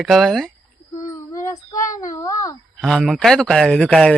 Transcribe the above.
कळलं नाही? मलाच कळना हो. हा, मग काय दुखायला?